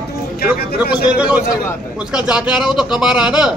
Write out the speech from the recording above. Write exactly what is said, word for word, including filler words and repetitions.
बिल्कुल दे देगा उसका, उसका जाके आ रहा है, वो तो कमा रहा है ना।